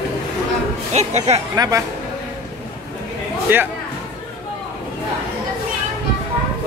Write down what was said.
Kakak, kenapa? Ya.